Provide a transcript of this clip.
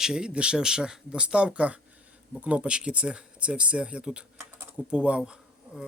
І дешевша доставка, бо кнопочки це все я тут купував.